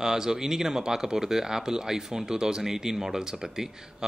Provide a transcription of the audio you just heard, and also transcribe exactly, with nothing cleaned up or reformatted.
So இன்றைக்கி நம்ம பார்க்க போகிறது Apple iPhone two thousand eighteen மாடல்ஸை பற்றி.